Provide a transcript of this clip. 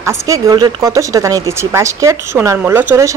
আজকে gold rate কত সেটা জানিয়ে দিচ্ছি। 22 ক্যারেট সোনার মূল্য 40।